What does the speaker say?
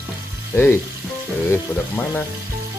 Hei, pada kemana?